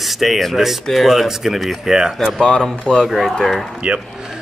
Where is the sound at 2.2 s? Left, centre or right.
Centre.